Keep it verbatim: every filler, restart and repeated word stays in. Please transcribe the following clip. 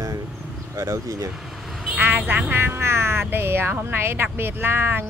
Ở đâu chị nhỉ? À, gian hàng à, để hôm nay đặc biệt là.